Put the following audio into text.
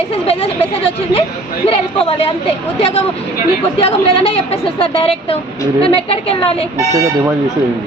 Message వచ్చింది, మీరు వెళ్ళిపోవాలి అంతే. ఉద్యోగం మీకు ఉద్యోగం లేదనే చెప్పేస్తారు సార్ డైరెక్ట్. మేము ఎక్కడికి వెళ్ళాలి? ముఖ్యంగా డిమాండ్ చేసేది?